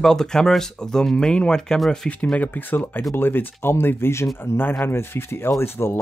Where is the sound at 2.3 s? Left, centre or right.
Left.